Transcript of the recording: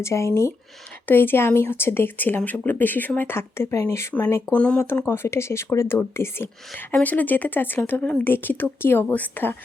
যায়নি। তো এই যে আমি হচ্ছে দেখছিলাম সবগুলো, বেশি সময় থাকতে পারিনি, মানে কোনো মতন কফিটা শেষ করে দৌড় দিছি। আমি আসলে যেতে চাচ্ছিলাম, তো ভাবলাম দেখি তো কী অবস্থা।